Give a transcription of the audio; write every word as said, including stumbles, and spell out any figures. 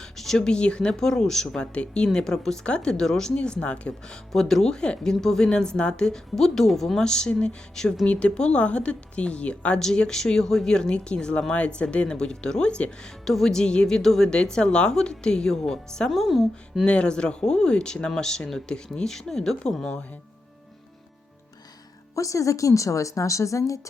щоб їх не порушувати і не пропускати дорожніх знаків. По-друге, він повинен знати будову машини, щоб вміти полагодити її, адже якщо його вірний кінь зламається де-небудь в дорозі, то водієві доведеться лагодити його самому, не розраховуючи на машину технічної допомоги. Ось і закінчилось наше заняття.